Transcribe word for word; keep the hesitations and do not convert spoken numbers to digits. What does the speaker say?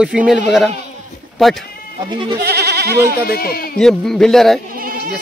कोई फीमेल वगैरह पट। अभी ये सिरोही का देखो, ये बिल्डर है। ये।